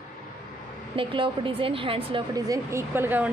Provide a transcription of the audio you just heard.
నెక్లో ఒక డిజైన్, హ్యాండ్స్లో ఒక డిజైన్ ఈక్వల్గా.